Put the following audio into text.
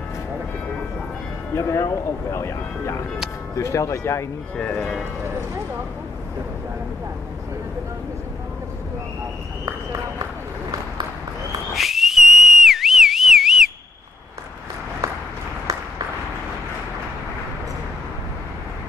Jawel, ook wel, ja. Ja. Dus stel dat jij niet...